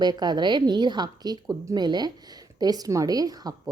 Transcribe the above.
ಬೇಕಾದರೆ ನೀರು ಹಾಕಿ ಕುದ್ಮೇಲೆ ಟೇಸ್ಟ್ ಮಾಡಿ ಹಾಕ್ಬೋದು.